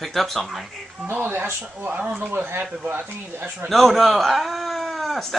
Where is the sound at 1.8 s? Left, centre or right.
Right.